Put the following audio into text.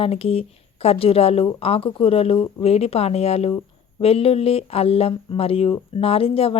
ఖర్జూరాలు, ఆకుకూరలు, వేడి పానీయాలు, వెల్లుల్లి, అల్లం మరియు నారింజ.